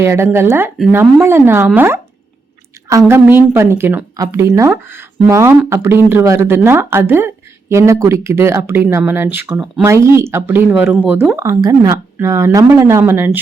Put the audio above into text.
இடங்கள்ல நம்மளை நாம அங்க மீன் பண்ணிக்கணும். அப்படின்னா மாம் அப்படின்று வருதுன்னா அது என்ன குறிக்குது அப்படின்னு நம்ம நினச்சிக்கணும். மை அப்படின்னு வரும்போதும் அங்கே நம்மளை நாம.